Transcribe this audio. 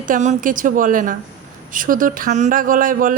তেমন কিছু বলে না, শুধু ঠান্ডা গলায় বলে।